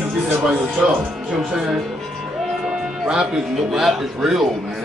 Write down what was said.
You get that by yourself. You see what I'm saying? Rap is real, man.